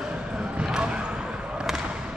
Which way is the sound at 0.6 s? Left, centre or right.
Right.